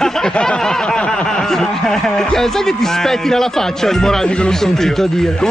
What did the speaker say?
Sai che ti spettina la faccia il Morandi con un Ho sentito dire.